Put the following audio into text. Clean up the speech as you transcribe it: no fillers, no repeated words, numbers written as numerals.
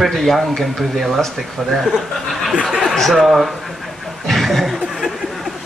Pretty young and pretty elastic for that. So.